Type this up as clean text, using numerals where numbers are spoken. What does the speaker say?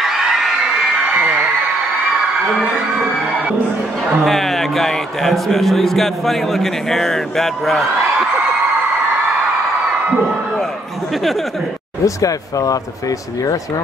Yeah, that guy ain't that special. He's got funny looking hair and bad breath. What? This guy fell off the face of the earth. Remember